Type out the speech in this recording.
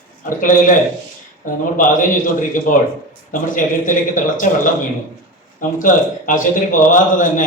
അടുക്കളയിൽ നമ്മൾ പാചകം ചെയ്തുകൊണ്ടിരിക്കുമ്പോൾ നമ്മുടെ ശരീരത്തിലേക്ക് തിളച്ച വെള്ളം വീണു. നമുക്ക് ആശുപത്രി പോവാതെ തന്നെ.